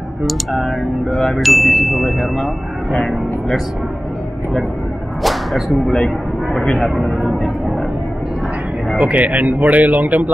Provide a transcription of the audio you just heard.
And I will do thesis over here now. And let's do like what will happen and we'll think on that. Yeah. Okay, and what are your long-term plans?